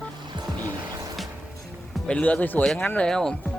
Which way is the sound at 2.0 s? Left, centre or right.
Left.